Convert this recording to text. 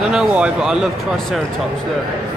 I don't know why, but I love Triceratops, look.